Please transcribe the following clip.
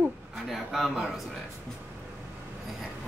あれあかんまろそれ。はいはい。